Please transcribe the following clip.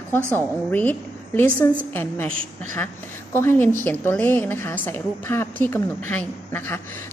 ข้อ 2 read, listen and match นะคะ ก็ให้เรียนเขียนตัวเลขนะคะ ใส่รูปภาพที่กำหนดให้นะคะ